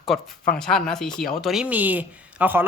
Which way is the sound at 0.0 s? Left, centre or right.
Centre.